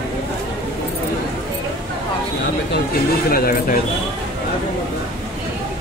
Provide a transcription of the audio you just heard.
यहाँ पे तो सिंदूर खेला जाएगा शायद।